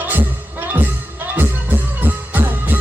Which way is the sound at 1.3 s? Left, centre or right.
Right.